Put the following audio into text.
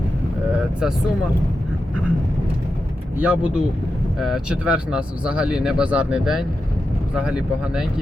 Ця сума. Я буду. Четвер у нас взагалі не базарний день, взагалі поганенький.